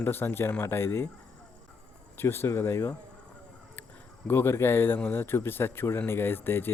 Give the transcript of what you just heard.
సంచి అనమాట ఇది. చూస్తారు కదా, ఇగో గోకరకాయ ఏ విధంగా ఉందో చూపిస్తా చూడండి గైస్ దయచేసి.